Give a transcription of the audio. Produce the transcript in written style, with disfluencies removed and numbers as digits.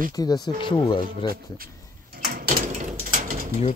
I ti da se čuvaš, brate.